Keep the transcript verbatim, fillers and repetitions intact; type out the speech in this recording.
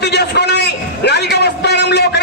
చేసుకున్నాయి. నాలుగవ స్థానంలో.